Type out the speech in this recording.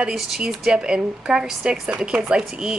These cheese dip and cracker sticks that the kids like to eat.